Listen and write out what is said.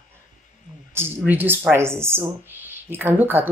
reduced prices. So you can look at